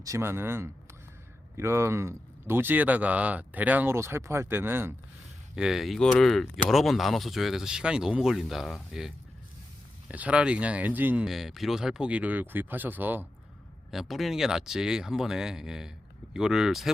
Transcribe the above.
있지만은 이런 노지에다가 대량으로 살포할 때는 이거를 여러 번 나눠서 줘야 돼서 시간이 너무 걸린다. 예. 차라리 그냥 엔진 비료 살포기를 구입하셔서 그냥 뿌리는 게 낫지, 한 번에. 이거를 세